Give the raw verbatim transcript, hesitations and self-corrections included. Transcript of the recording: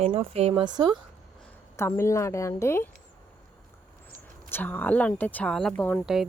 అయినా ఫేమస్ తమిళనాడే అండి. చాలా అంటే చాలా బాగుంటాయి.